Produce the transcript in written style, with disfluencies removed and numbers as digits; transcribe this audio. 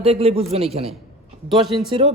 দেখলে বুঝবেন এখানে 10 ইঞ্চিরও।